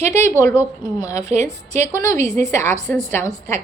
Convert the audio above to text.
সেটাই বলবো ফ্রেন্ডস, যে কোনো বিজনেসে ups and downs থাকে।